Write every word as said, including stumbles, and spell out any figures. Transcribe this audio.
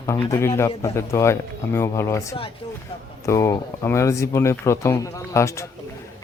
আলহামদুলিল্লাহ, আপনাদের দোয়ায় আমিও ভালো আছি। তো আমার জীবনে প্রথম ফার্স্ট।